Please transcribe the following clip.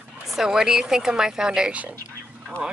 So what do you think of my foundation?